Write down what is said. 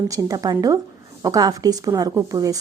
చింతపండు, ఒక half tea spoon వరకు ఉప్పు.